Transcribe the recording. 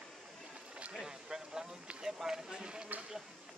ប្រឹងឡើងតិចដែរបាន។